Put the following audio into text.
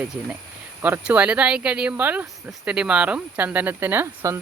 ചെയ്യുന്നത്. കുറച്ച് വലുതായി കഴിയുമ്പോൾ സ്ഥിതി മാറും. ചന്ദനത്തിന്.